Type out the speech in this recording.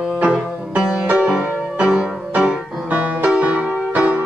(no speech)